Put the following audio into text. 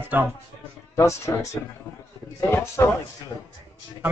Dumb. Does Trixie. They also like good.